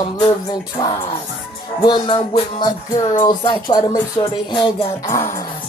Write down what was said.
I'm living twice. When I'm with my girls, I try to make sure they hang out eyes.